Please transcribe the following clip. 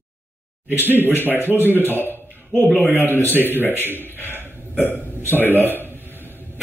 Extinguish by closing the top or blowing out in a safe direction. Sorry, love.